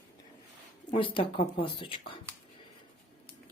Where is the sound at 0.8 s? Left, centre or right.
Left.